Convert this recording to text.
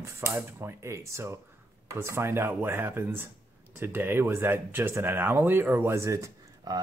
5 to 0.8. So let's find out what happens today. Was that just an anomaly, or was it